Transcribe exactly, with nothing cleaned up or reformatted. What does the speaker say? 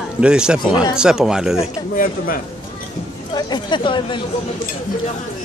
Ludvig, se på meg. Se på meg, Ludvig. Du må hjelpe meg.